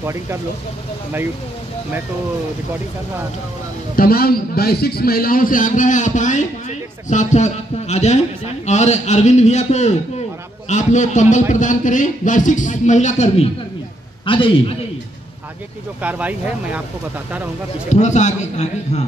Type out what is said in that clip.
Recording कर लो, मैं तो रिकॉर्डिंग कर रहा हूँ। तमाम 22 महिलाओं से आग्रह है आप आए, साथ साथ आ जाएं और अरविंद भैया को आप लोग कंबल प्रदान करें। 22 महिला कर्मी आ जाइए। आगे की जो कार्रवाई है मैं आपको बताता रहूंगा। पीछे थोड़ा सा आगे आगे, हाँ।